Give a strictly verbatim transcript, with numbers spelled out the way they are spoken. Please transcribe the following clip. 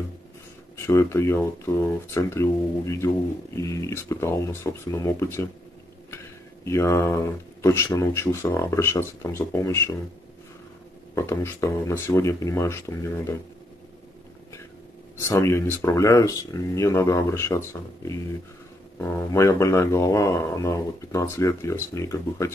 Все это я вот в центре увидел и испытал на собственном опыте. Я точно научился обращаться там за помощью, потому что на сегодня я понимаю, что мне надо... Сам я не справляюсь, мне надо обращаться. И э, моя больная голова, она вот пятнадцать лет, я с ней как бы хотел.